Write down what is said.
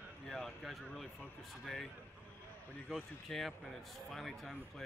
Yeah, guys are really focused today. When you go through camp and it's finally time to play